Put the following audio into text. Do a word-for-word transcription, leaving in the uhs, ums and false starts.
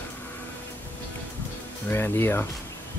Around here.